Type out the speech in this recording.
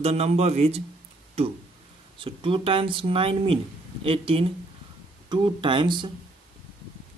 The number is 2. So 2 times 9 mean 18, 2 times.